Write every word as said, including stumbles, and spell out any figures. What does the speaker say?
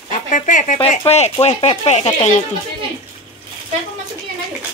Pepe, Pepe. Pepe, kue pepe katanya tuh. Pepe masukin ayo.